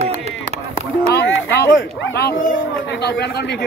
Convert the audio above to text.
Tong, tong, tong. Sing topian kon minggir.